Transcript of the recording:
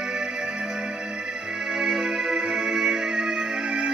(no speech)